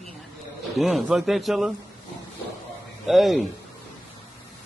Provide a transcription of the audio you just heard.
Damn, it's like that, Chilla? Hey.